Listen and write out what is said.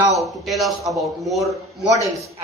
Now to tell us about more models.